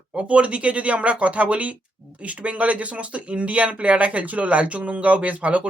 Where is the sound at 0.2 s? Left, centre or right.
Right.